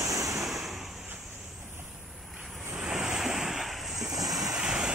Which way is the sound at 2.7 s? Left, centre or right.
Centre.